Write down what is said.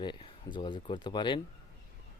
যোগাযোগ করতে পারেন।